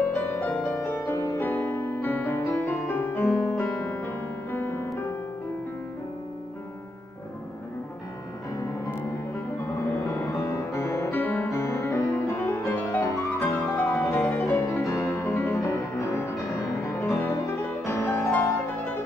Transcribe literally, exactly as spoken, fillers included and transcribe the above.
(no speech)